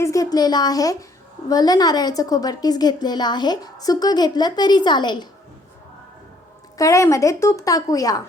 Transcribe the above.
घेतलेला आहे, वलं नारळाचं खोबरकीस घेतलेलं आहे, सुकं घेतलं तरी चालेल. कढईमध्ये तूप टाकूया.